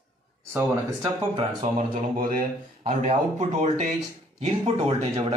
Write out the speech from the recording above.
so உனக்கு step up transformer சொல்லும்போது அதனுடைய output voltage input வோல்டேஜை விட